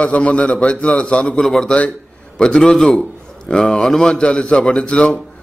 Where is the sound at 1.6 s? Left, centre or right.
Left.